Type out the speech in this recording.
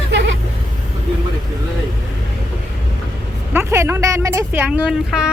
คนอื่นไม่ได้ขึ้นเลย น้องเขตน้องแดนไม่ได้เสียเงินค่ะ